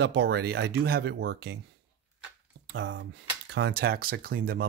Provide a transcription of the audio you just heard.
Up already. I do have it working. Contacts, I cleaned them up.